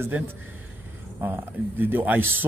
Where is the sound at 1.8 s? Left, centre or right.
Right.